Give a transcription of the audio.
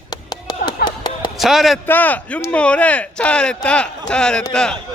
잘했다 윤모래, 잘했다, 잘했다.